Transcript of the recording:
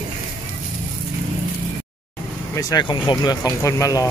ไม่ใช่ของผมเลยของคนมารอ